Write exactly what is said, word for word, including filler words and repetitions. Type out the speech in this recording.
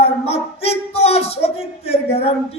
মাতৃত্ব আর সতীত্বের গ্যারান্টি।